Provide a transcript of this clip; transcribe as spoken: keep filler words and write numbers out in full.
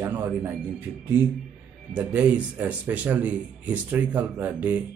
January nineteen fifty. The day is especially historical uh, day.